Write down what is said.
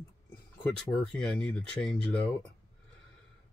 Quits working, I need to change it out.